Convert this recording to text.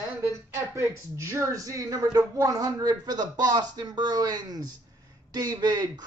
And an Epics jersey number to 100 for the Boston Bruins, David.